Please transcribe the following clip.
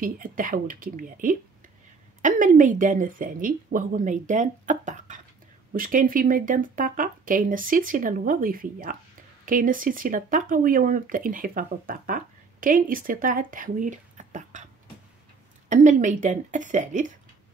في التحول الكيميائي. أما الميدان الثاني وهو ميدان الطاقة. وش كاين في ميدان الطاقة؟ كاين السلسلة الوظيفية، كاين السلسلة الطاقوية ومبدأ انحفاظ الطاقة، كاين استطاعة تحويل الطاقة. أما الميدان الثالث.